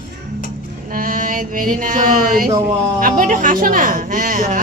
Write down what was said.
Nice, very nice. আব্বু, একটু হাসো না। হ্যাঁ।